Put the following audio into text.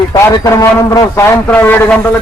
ఈ కార్యక్రమం అనంతరం సాయంత్రం 7 గంటలకు.